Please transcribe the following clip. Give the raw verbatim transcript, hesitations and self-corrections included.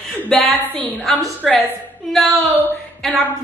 Bad scene, I'm stressed, no. And I